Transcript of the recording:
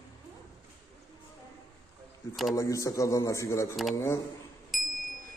Yukarıda gipskartondan figura qilingan.